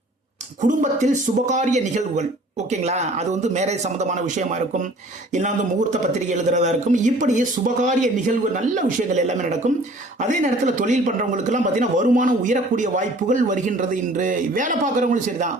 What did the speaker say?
குடும்பத்தில் சுபகாரிய நிகழ்வுகள், ஓகேங்களா? அது வந்து மேரேஜ் சம்பந்தமான விஷயமா இருக்கும், இல்லைன்னா வந்து முகூர்த்த பத்திரிகை எழுதுறதா இருக்கும். இப்படி சுபகாரிய நிகழ்வு நல்ல விஷயங்கள் எல்லாமே நடக்கும். அதே நேரத்தில் தொழில் பண்றவங்களுக்கெல்லாம் பார்த்தீங்கன்னா வருமானம் உயரக்கூடிய வாய்ப்புகள் வருகின்றது இன்று. வேலை பார்க்குறவங்களும் சரிதான்.